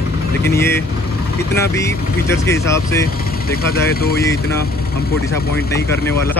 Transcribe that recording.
लेकिन ये इतना भी फीचर्स के हिसाब से देखा जाए तो ये इतना हमको डिसअपॉइंट नहीं करने वाला।